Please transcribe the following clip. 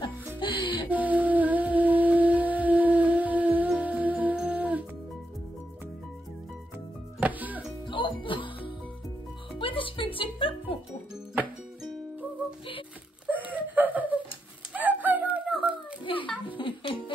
Oh, what did you do? I don't know.